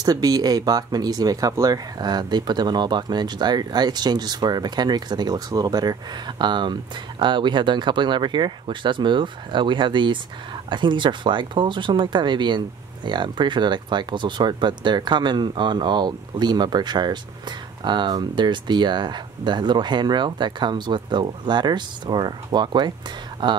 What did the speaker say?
To be a Bachmann EasyMate coupler. They put them on all Bachmann engines. I exchanged this for a McHenry because I think it looks a little better. We have the uncoupling lever here, which does move. We have these, I think these are flagpoles or something like that. Maybe in, yeah, I'm pretty sure they're like flagpoles of sort, but they're common on all Lima Berkshires. There's the little handrail that comes with the ladders or walkway.